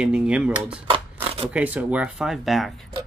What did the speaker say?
Ending Emerald. Okay, so we're at 5 back.